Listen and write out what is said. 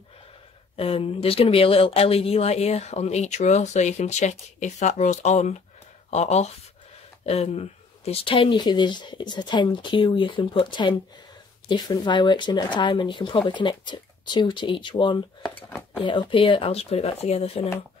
There's going to be a little LED light here on each row, so you can check if that row's on or off. There's 10, it's a 10 queue, you can put 10 different fireworks in at a time, and you can probably connect 2 to each one. Yeah, up here, I'll just put it back together for now.